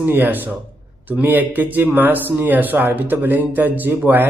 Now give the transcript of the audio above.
নিয়ে আসো। তুমি 1 কেজি মাছ নিয়ে আসো। আরবিতে বলে ইনতা জিব।